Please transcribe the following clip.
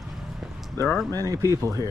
There aren't many people here.